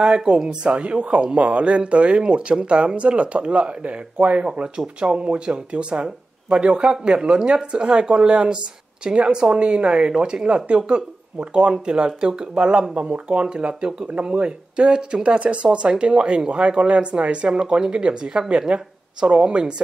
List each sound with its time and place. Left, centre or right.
0.0 s speech: right
0.7 s a woman's voice: right